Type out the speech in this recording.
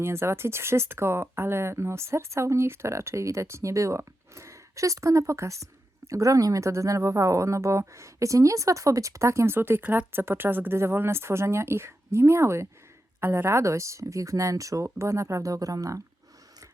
Załatwić wszystko, ale no serca u nich to raczej widać nie było. Wszystko na pokaz. Ogromnie mnie to denerwowało, no bo wiecie, nie jest łatwo być ptakiem w złotej klatce, podczas gdy wolne stworzenia ich nie miały. Ale radość w ich wnętrzu była naprawdę ogromna.